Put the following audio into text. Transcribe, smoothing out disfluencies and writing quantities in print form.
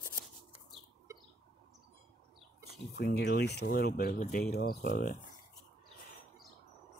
See if we can get at least a little bit of a date off of it.